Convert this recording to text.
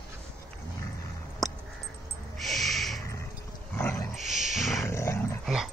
Shh.